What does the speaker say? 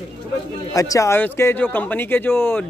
अच्छा, और उसके जो कंपनी के जो